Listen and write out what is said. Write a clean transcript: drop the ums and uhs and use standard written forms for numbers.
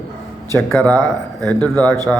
చక్కెర, ఎండు ద్రాక్ష.